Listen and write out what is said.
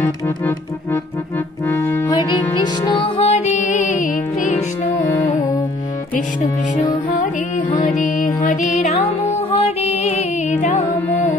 Hare Krishna Hare Krishna Krishna Krishna Hare Hare, Hare Ram Hare Ram.